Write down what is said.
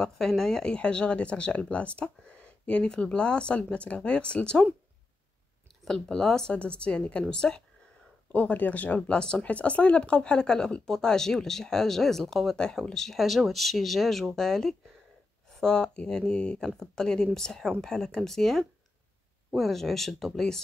واقفة هنايا، اي حاجة غادي ترجع لبلاصتها، يعني في البلاصة البنات راه غير غسلتهم في البلاصة دزت يعني كنمسح وغادي يرجعوا لبلاصتهم، حيت أصلا الا بقاو بحال هكا ال potager ولا شي حاجة يزلقوا ويطيحوا ولا شي حاجة، وهذا الشيء جاج وغالي، فيعني كنفضل يعني نمسحهم بحال هكا مزيان ويرجعوا يشدوا بليص.